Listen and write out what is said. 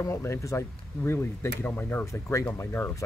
I won't name because they get on my nerves. They grate on my nerves.